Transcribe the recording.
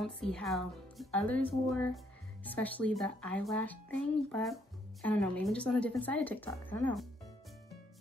Don't see how others wore, especially the eyelash thing, but I don't know, maybe just on a different side of TikTok. I don't know.